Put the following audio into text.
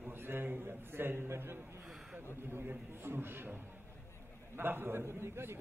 Bozet, Axel, qui nous vient d'une souche Bargogne.